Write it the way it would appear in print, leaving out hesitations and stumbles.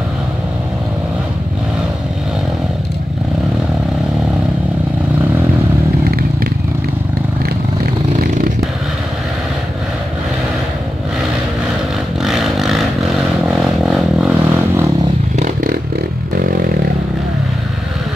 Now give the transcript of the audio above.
(no speech)